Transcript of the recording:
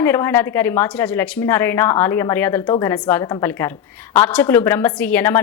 నిర్వహణాధికారి మాచిరాజు లక్ష్మీనారాయణ ఆలయ మర్యాదలతో ఘన స్వాగతం పలికారు. అర్చకులు బ్రహ్మశ్రీ యనమ